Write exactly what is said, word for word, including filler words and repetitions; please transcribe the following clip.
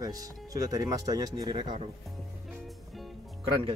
Guys, sudah dari Mazdanya sendiri Recaro. Keren guys.